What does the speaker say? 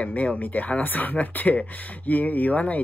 目を見て話そうなんて言わない。